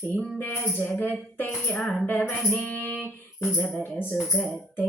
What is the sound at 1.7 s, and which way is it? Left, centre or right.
Speech, centre.